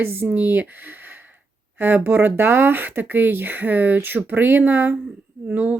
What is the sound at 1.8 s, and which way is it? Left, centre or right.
Speech, right.